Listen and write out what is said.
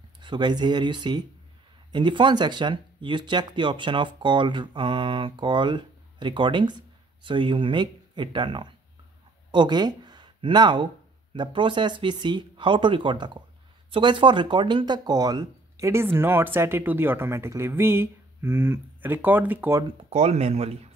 So guys, here you see in the phone section, you check the option of call recordings. So you make it turn on. Okay, now the process we see how to record the call. So guys, for recording the call, it is not set it to the automatically. We record the call manually.